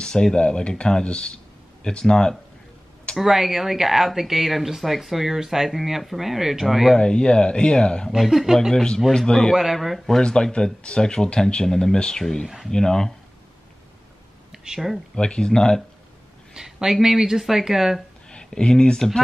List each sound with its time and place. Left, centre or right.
0.0 s speech: centre
3.2 s speech: centre
7.0 s speech: left
8.2 s speech: centre
9.1 s speech: centre
9.8 s speech: centre
10.2 s speech: left
14.5 s a sound: centre
15.1 s speech: left
16.5 s speech: centre
18.3 s speech: left